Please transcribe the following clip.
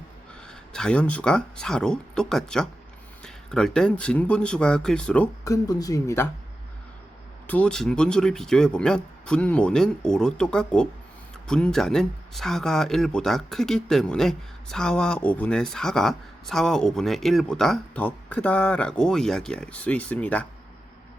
자연수가 4로 똑같죠. 그럴 땐 진분수가 클수록 큰 분수입니다. 두 진분수를 비교해보면 분모는 5로 똑같고 분자는 4가 1보다 크기 때문에 4와 5분의 4가 4와 5분의 1보다 더 크다라고 이야기할 수 있습니다.